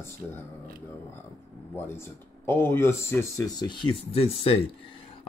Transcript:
What is it? Oh, yes. They say.